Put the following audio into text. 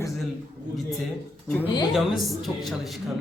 Güzel gitti. Çünkü hocamız çok çalışkan.